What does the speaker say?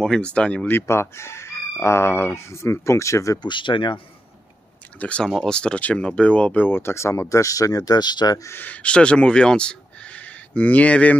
Moim zdaniem lipa, a w punkcie wypuszczenia. Tak samo ostro ciemno było, było tak samo deszcze, nie deszcze. Szczerze mówiąc, nie wiem.